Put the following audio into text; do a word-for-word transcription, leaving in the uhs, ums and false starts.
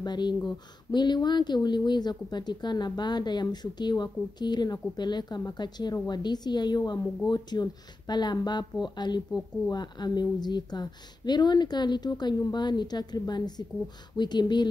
Baringo. Mwili wake uliweza kupatikana baada ya mshukiwa kukiri na kupeleka makachero wa D C I O wa Mogotio pale ambapo alipokuwa ameuzika. Veronica alitoka nyumbani takriban siku wiki mbili.